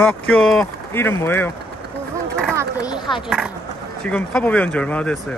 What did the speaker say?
학교 이름 뭐예요? 부흥초등학교 이하준이요. 지금 화보 배운 지 얼마나 됐어요?